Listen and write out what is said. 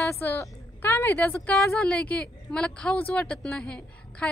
असं काय माहिती असं का झालंय की मला खाऊच वाटत नाही.